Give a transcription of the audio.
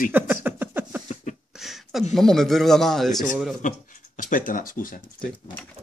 Ma mo mi è venuta male, insomma, però. Aspetta, no, scusa. Sì. No.